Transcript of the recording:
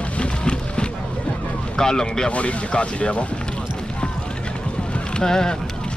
加两粒，予你，毋是加一粒哦。